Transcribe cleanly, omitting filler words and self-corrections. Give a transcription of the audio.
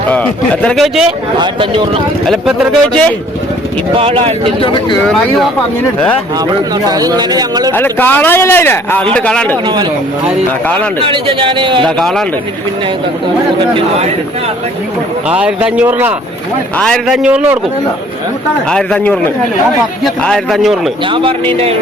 എത്രക്ക് വെച്ച്? 1500. അല്ല, ഇപ്പൊ എത്രക്ക് വെച്ച്? ഇപ്പൊ ആള് 1200. ഏ? അല്ല, കാണാനില്ല അതിനെ. ആ, ഉണ്ട്, കാണാണ്ട്. ആ, കാണാണ്ട്. ഇതാ കാണാണ്ട്. 1500-നാ, 1500-ന് കൊടുക്കും. 1500-ന്, 1500-ന്. ഞാൻ പറഞ്ഞിന്റെ.